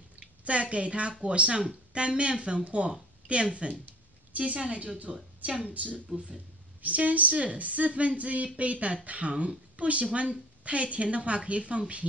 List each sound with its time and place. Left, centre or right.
0.2 s a woman's voice: right